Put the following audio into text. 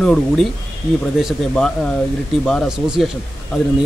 കൂടി ഈ പ്രദേശത്തെ ഇരിട്ടി ബാർ അസോസിയേഷൻ അതിന്.